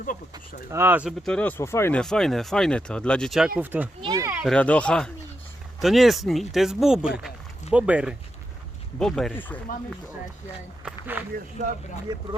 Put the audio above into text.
Podpuszczają. A, żeby to rosło. Fajne, fajne, fajne to. Dla dzieciaków to radocha. To nie jest to jest bubr. Bober. Bober. Tu mamy wrzesień. Nie.